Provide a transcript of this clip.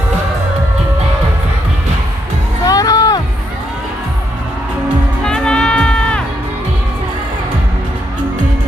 Sara!